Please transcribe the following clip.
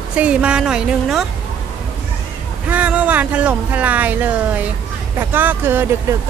4มาหน่อยนึงเนาะ5เมื่อวานถล่มทลายเลย แต่ก็คือดึกๆ